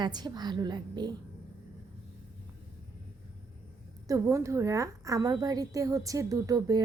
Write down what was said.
কাছে ভালো লাগবে। তো বন্ধুরা, আমার বাড়িতে হচ্ছে দুটো।